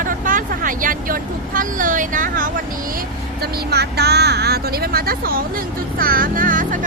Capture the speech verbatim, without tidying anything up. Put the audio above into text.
รถบ้านสหายยานยนต์ทุกท่านเลยนะคะ วันนี้จะมีมาด้าตัวนี้เป็นมาด้าสอง หนึ่งจุดสาม นะคะส